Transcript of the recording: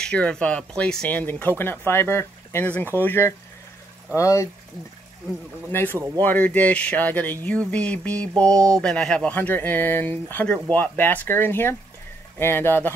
Mixture of play sand and coconut fiber in his enclosure. Nice little water dish. I got a UVB bulb, and I have a 100 watt Basker in here. And the